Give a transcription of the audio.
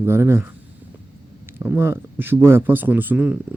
Garena. Ama şu boya pas konusunu.